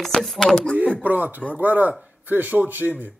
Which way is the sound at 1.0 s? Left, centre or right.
Right.